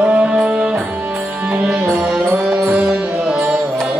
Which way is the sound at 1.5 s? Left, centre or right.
Centre.